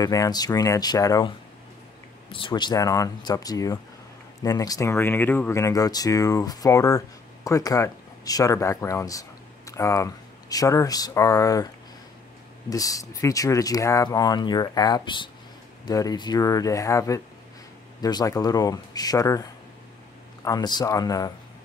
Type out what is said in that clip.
Advanced Screen Edge Shadow. Switch that on, it's up to you. Then next thing we're going to do, we're going to go to Folder, Quickcut, Shutter Backgrounds. Shutters are this feature that you have on your apps that if you were to have it, there's like a little shutter on the